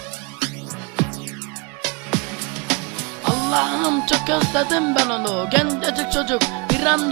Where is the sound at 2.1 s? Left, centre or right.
Centre.